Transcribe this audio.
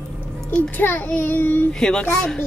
He looks.